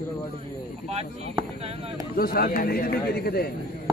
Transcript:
जो साथ नहीं देते क्या दिक्कत है?